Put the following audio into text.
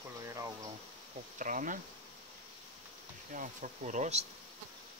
Acolo era o trană și am făcut rost.